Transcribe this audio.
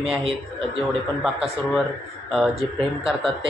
आहेत, जेवढे पण बकासूरवर जे प्रेम करतात.